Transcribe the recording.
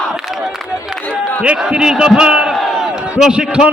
31 দফার প্রশিক্ষণ।